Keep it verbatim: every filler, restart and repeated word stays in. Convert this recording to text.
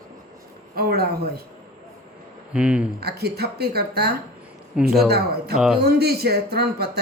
અવળા હોય. હમ આખી થપ્પી કરતા ઊંધા જુદા હોય. થપ્પી ઊંધી છે, ત્રણ પત્તા.